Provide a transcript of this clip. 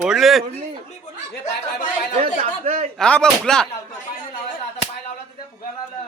फोडले. हा बा उकला.